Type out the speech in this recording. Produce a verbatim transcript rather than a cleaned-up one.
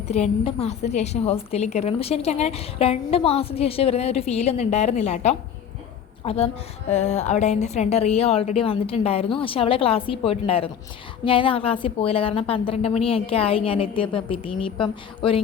രണ്ട് മാസത്തിന് ശേഷം ഹോസ്റ്റലിൽ കയറുകയാണ്. പക്ഷേ എനിക്കങ്ങനെ രണ്ട് മാസത്തിന് ശേഷം വരുന്ന ഒരു ഫീലൊന്നും ഉണ്ടായിരുന്നില്ല കേട്ടോ. അപ്പം അവിടെ എന്റെ ഫ്രണ്ട് റിയ ഓൾറെഡി വന്നിട്ടുണ്ടായിരുന്നു. പക്ഷേ അവൾ ക്ലാസ്സിൽ പോയിട്ടുണ്ടായിരുന്നു. ഞാൻ ആ ക്ലാസ്സിൽ പോയില്ല, കാരണം പന്ത്രണ്ട് മണിയൊക്കെ ആയി ഞാൻ എത്തിയപ്പോൾ. പിന്നെ ഇനിയിപ്പം ഒരു.